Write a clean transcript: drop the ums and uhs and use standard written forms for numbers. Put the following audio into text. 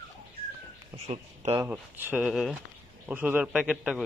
ওষুধটা হচ্ছে, ওষুধের প্যাকেটটা।